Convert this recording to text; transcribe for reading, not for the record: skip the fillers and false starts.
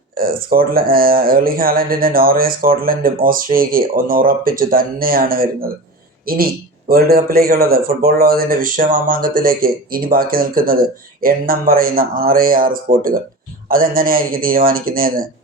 Erling ഹാലൻഡിന്റെ Norway സ്കോട്ട്ലൻഡും ഓസ്ട്രിയയ്ക്ക് ഒന്ന് ഉറപ്പിച്ചു തന്നെയാണ് വരുന്നത്. ഇനി വേൾഡ് കപ്പിലേക്കുള്ളത്, ഫുട്ബോൾ ലോകത്തിന്റെ വിശ്വമാമാങ്കത്തിലേക്ക് ഇനി ബാക്കി നിൽക്കുന്നത് എണ്ണം പറയുന്ന 6 6 സ്പോട്ടുകൾ. അതെങ്ങനെയായിരിക്കും തീരുമാനിക്കുന്നതെന്ന്.